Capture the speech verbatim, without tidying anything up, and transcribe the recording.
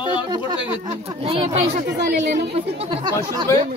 फुकट काही घेत नाही. नाही, पैशातच आलेलं आहे ना. पाचशे रुपये.